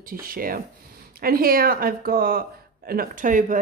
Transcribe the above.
Sheer. And here I've got an October.